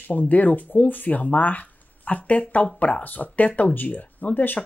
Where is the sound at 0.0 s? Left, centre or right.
Left.